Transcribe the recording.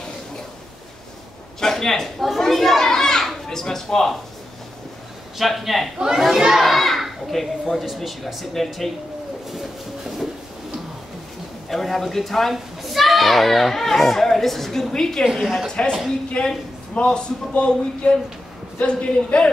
Chakne. Miss Pasquale. Chakne. Okay, before I dismiss you guys, sit, meditate. Everyone have a good time? Oh, yeah. Yes, sir. This is a good weekend. You have test weekend, tomorrow Super Bowl weekend. It doesn't get any better.